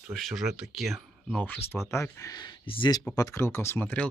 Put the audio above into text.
То есть уже такие новшества. Так, здесь по подкрылкам смотрел,